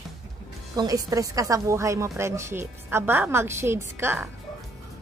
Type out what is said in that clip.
Kung stress ka sa buhay mo, friendships, aba, mag-shades ka.